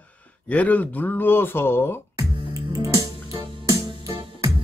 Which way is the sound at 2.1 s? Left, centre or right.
Right.